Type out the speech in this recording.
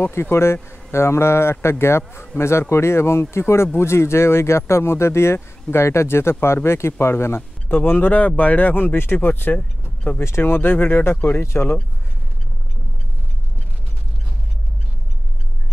কি করে আমরা একটা গ্যাপ মেজার করি এবং কি করে বুঝি যে ওই গ্যাপটার মধ্যে দিয়ে গাড়িটা যেতে পারবে কি পারবে না। তো বন্ধুরা, বাইরে এখন বৃষ্টি পড়ছে, তো বৃষ্টির মধ্যেই ভিডিওটা করি, চলো।